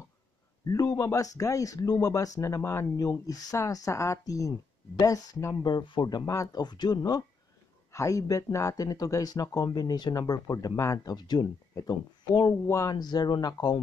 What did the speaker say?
Lumabas guys, lumabas na naman yung isa sa ating best number for the month of June, no? High bet natin ito guys na combination number for the month of June. Itong 410 na.